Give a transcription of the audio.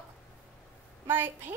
My